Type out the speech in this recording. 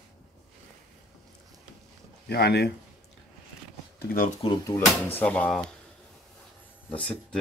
يعني تقدر تقولوا بتولد من 7 ل6.